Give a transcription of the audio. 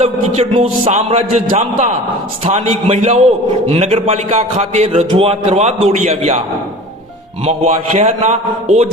કીચડનું સામ્રાજ્ય જામતા સ્થાનિક મહિલાઓ નગરપાલિકા ખાતે રજૂઆત કરવા દોડી આવ્યા. મહુવા શહેરના.